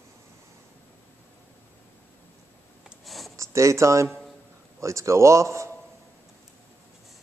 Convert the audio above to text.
It's daytime, lights go off.